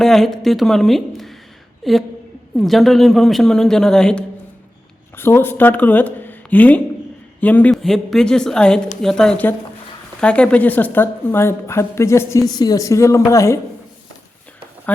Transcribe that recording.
आहेत ते तुम्हाला मी एक जनरल इन्फॉर्मेशन म्हणून देणार आहेत. सो स्टार्ट करूयात. ही MB हे पेजेस आहेत. आता याच्यात काय काय पेजेस असतात? हा पेजेसची सिरियल नंबर आहे.